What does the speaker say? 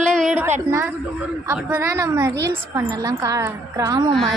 வீடு கட்டினா அப்போ தான் நம்ம ரீல்ஸ் பண்ணலாம். கிராமம் மாதிரி.